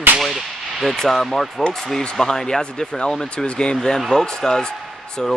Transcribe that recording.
Void that Mark Vokes leaves behind. He has a different element to his game than Vokes does, so it'll